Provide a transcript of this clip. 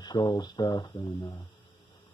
Shoals stuff and.